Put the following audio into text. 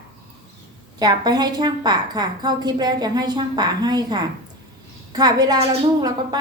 จะไปให้ช่างปะค่ะ เข้าคลิปแล้วจะให้ช่างปะให้ค่ะ ค่ะ เวลาเรานุ่งเราก็